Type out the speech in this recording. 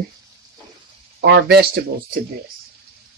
Our vegetables to this.